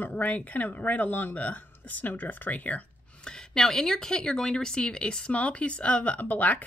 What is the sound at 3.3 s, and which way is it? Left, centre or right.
Speech, centre.